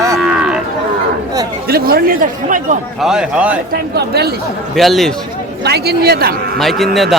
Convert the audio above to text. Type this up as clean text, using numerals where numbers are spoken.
দিলে ঘরে নিয়ে যা, সময় কম। হয় হয়। টাইম কম। 42। 42। বাইকের নিয়ে দাম। মাইকিন নিয়ে দাম।